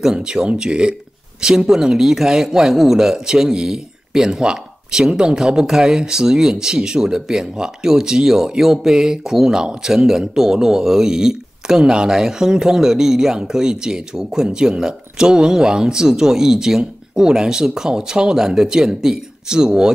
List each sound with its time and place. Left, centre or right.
0.0 s speech: centre